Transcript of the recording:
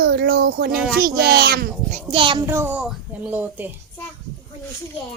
โลคนหนึงชื่อแยม แยมโร ยำโลเต ใช่คนนี้ชื่อแยม